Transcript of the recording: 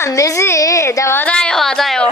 안 되지. 네, 맞아요, 맞아요.